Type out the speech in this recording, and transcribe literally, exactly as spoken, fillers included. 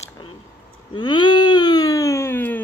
Mmm.